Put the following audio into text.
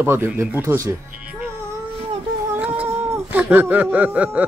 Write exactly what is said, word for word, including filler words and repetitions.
要不要脸脸部特写？